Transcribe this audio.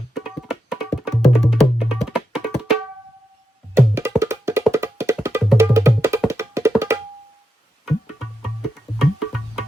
(no speech)